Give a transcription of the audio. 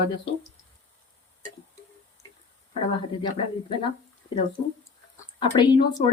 દેશું. હળવા હાથેથી આપણે આવી રીતે પહેલાં ફેરવશું. આપણે ઈનો સોડા.